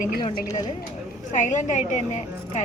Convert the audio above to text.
എന്തെങ്കിലും ഉണ്ടെങ്കിൽ അത് സൈലന്റ് ആയിട്ട് തന്നെ.